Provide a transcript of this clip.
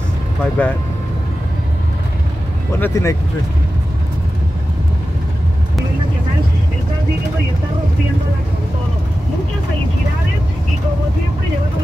My bad. Well, nothing interesting. Nivel nacional, está haciendo y está rompiéndola con todo. Muchas felicidades y como siempre llevando.